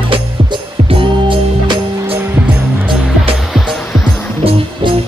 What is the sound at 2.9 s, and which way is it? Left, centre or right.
Music, centre.